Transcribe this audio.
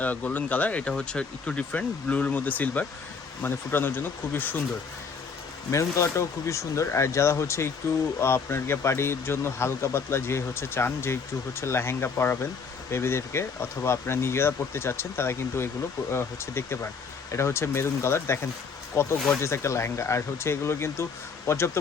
Golden colour, এটা হচ্ছে একটু ডিফারেন্ট, ব্লুর মধ্যে সিলভার, মানে ফুটানোর জন্য খুবই সুন্দর। মেরুন কালারটাও খুবই সুন্দর। আর যারা হচ্ছে একটু আপনার গিয়ে পার্টির জন্য হালকা পাতলা যে হচ্ছে চান যে একটু হচ্ছে লেহেঙ্গা পরাবেন বেবিদেরকে, অথবা আপনারা নিজেরা পড়তে চাচ্ছেন, তারা কিন্তু এগুলো হচ্ছে দেখতে পারেন। এটা হচ্ছে মেরুন কালার, দেখেন কত গর্জিয়াস একটা লেহেঙ্গা। আর হচ্ছে এগুলো কিন্তু পর্যাপ্ত।